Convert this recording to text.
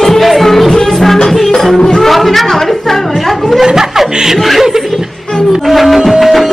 Coffee na, alis tayo.